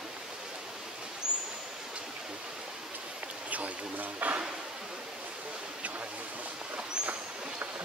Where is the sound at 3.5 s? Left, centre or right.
Right.